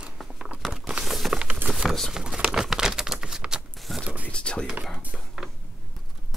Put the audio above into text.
The first one I don't need to tell you about, but.